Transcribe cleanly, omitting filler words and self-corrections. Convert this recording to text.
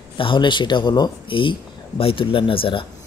তাহলে সেটা হলো এই বাইতুল্লাহ নাজারা।